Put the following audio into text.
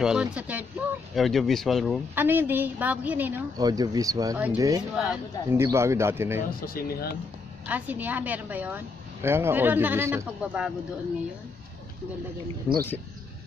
Aircon sa third floor. Audio visual room? Ano yun di? Bago yun eh, no? Audio visual? Audio Hindi. visual. Hindi bago, dati na yun. Sa sinihan. Ah, siniha, meron ba yun? Kaya nga Pero ang laki na ng audio visual. pagbabago doon ngayon. Ang ganda-ganda. No,